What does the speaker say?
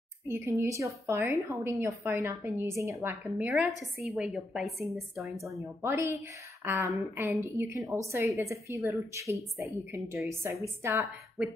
You can use your phone, holding your phone up and using it like a mirror to see where you're placing the stones on your body. And you can also, there's a few little cheats that you can do. So we start with